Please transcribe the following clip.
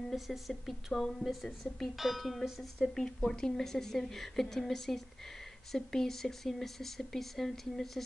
Mississippi 12, Mississippi 13, Mississippi 14, Mississippi 15, Mississippi 16, Mississippi 17, Mississippi.